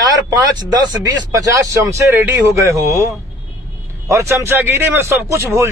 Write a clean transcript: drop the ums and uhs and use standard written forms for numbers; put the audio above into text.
4, 5, 10, 20, 50 चमचे रेडी हो गए हो और चमचागिरी में सब कुछ भूल।